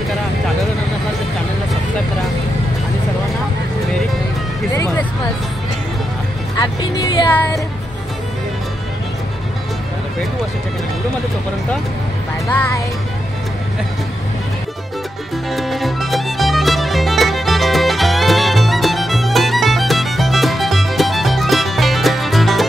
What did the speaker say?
करा. चॅनलला नवीन असाल तर चॅनलला सबस्क्राईब करा आणि सर्वांना merry Merry Christmas, happy new year. भेटू अशाच्या व्हिडिओमध्ये, तोपर्यंत बाय बाय.